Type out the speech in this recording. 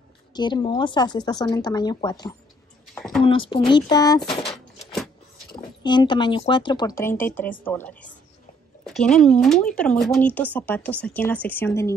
Qué hermosas. Estas son en tamaño 4. Unos pumitas en tamaño 4 por $33. Tienen muy, pero muy bonitos zapatos aquí en la sección de niños.